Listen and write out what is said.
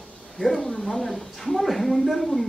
여러분을 만나 참말로 행운된 분.